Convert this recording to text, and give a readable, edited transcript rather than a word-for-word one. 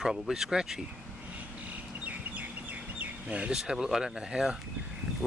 Probably scratchy. Now just have a look. I don't know how.